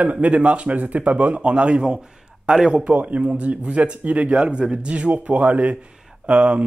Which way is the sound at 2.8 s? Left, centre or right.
Right.